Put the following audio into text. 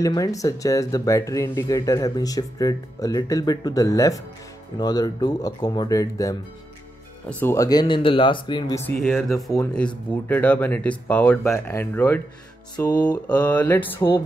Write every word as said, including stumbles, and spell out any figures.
Elements such as the battery indicator have been shifted a little bit to the left in order to accommodate them. So again, in the last screen we see here the phone is booted up and it is powered by Android. So uh, let's hope.